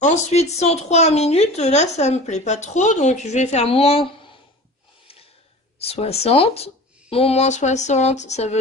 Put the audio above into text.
Ensuite, 103 minutes, là, ça me plaît pas trop, donc je vais faire moins 60. Mon moins 60, ça veut